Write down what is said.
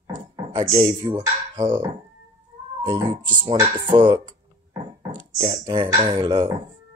I gave you a hug and you just wanted to fuck. Goddamn, that ain't love.